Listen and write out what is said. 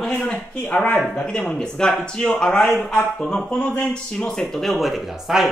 の辺のね、he arrived だけでもいいんですが、一応 arrive at のこの前置詞もセットで覚えてください。